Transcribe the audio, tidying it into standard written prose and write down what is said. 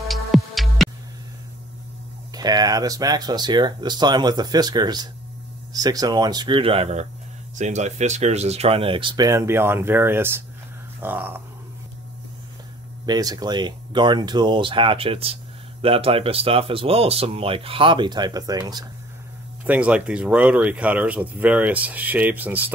Catus Maximus here, this time with the Fiskars 6-in-1 screwdriver. Seems like Fiskars is trying to expand beyond various, basically garden tools, hatchets, that type of stuff, as well as some like hobby type of things. Things like these rotary cutters with various shapes and